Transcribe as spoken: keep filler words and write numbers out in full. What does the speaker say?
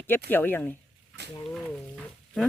เก็บเกี่ยวอหย่างนี้ ยัง